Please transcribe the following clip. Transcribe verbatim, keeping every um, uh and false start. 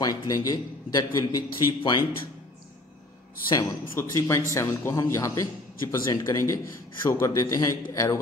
Point लेंगे, that will be three point seven. उसको three point seven को हम यहाँ पे रिप्रेजेंट करेंगे, शो कर देते हैं एक एरो।